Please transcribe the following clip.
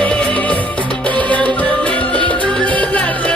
(no speech)